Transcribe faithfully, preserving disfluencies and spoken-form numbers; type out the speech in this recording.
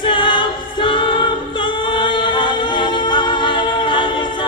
Yourself some fun. Are you having any fun?